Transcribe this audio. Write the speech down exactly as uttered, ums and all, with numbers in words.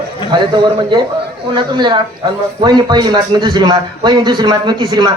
खाली तर वर म्हणजे? पुन्हा तुमले राग. आणि मग? वहिनी पहिली मात, मी दुसरी मात, वहिनी दुसरी मात, मी तिसरी मात.